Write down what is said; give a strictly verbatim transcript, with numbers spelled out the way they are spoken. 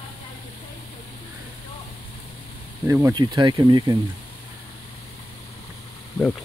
Then once you take them, you can, they'll